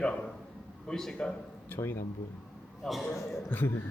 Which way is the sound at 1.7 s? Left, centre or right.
Left.